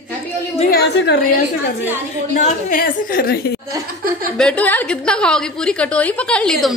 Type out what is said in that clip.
देखिए ऐसे कर रही है, ऐसे कर रही है, नाक में ऐसे कर रही है। बेटू यार कितना खाओगी, पूरी कटोरी पकड़ ली तुम।